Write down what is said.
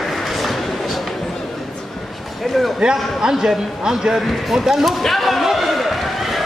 Ja, anjabben, anjabben und dann Luft.